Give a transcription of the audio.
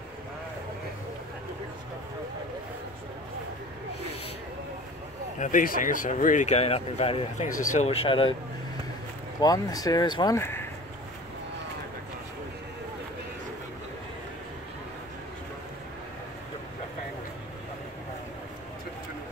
Now these things are really going up in value. I think it's a Silver Shadow 1, Series 1.